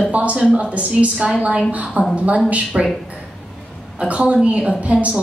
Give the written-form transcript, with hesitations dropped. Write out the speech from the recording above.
The bottom of the city skyline on lunch break. A colony of pencil.